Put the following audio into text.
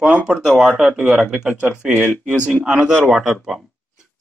pumped the water to your agriculture field using another water pump.